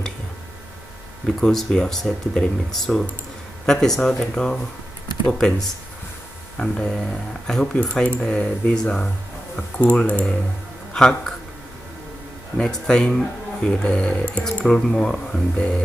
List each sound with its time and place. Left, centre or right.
1.2 s speech: centre; by 10.2 s left
10.9 s a man's voice: centre
12.5 s speech: centre